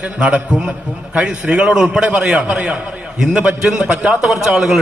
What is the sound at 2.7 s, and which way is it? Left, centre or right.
Speech, right.